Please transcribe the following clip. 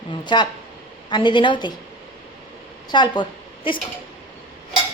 చాలు, అన్ని తినవుతాయి, చాలు పో, తీసుకో.